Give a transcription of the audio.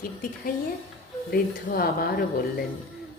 দিখাইয়ে বৃদ্ধ আবারও বললেন।